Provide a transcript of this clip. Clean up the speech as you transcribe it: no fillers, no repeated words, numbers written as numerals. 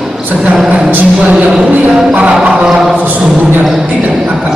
Sedangkan jiwa yang mulia para pahlawan sesungguhnya tidak akan.